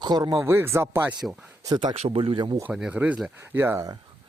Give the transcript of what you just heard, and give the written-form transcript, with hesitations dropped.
Кормових запасів. Це так, щоб людям ухо не гризли. Я.